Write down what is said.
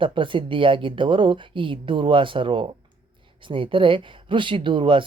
ಪ್ರಸಿದ್ಧಿಯಾಗಿದ್ದವರು ಈ ದೂರ್ವಾಸರು. ಸ್ನೇಹಿತರೆ, ಋಷಿ ದೂರ್ವಾಸ.